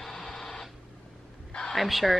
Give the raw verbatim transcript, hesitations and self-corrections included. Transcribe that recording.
I'm sure.